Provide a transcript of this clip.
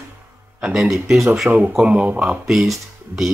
And then the paste option will come up. I'll paste this.